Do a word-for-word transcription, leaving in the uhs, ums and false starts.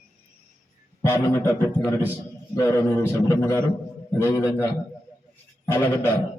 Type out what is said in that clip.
Parliament అభ్యర్థిగా గౌరవనీయులు శబరమ్మ గారు, అదేవిధంగా ఆళ్లగడ్డ.